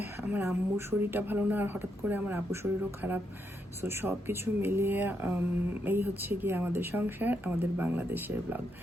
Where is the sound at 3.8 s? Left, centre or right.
Centre.